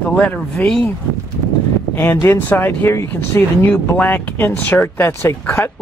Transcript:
The letter V, and inside here you can see the new black insert. That's a cut.